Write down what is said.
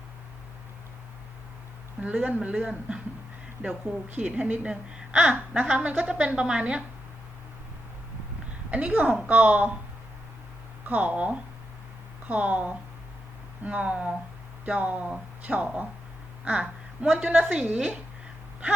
มันเลื่อนมันเลื่อน เดี๋ยวครูขีดให้นิดนึง อ่ะนะคะ มันก็จะเป็นประมาณเนี้ย อันนี้คือของกอ ขอ คอ งอ จอ ฉอ อ่ะ มวลจุลสี